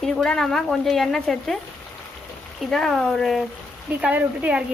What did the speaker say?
இது கூட நம்ம கொஞ்சம் எண்ணெய் சேர்த்து இதை ஒரு இப்படி கலர் விட்டுட்டு இறக்கி.